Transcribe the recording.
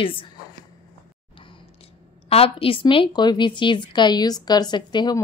आप इसमें कोई भी चीज़ का यूज़ कर सकते हो।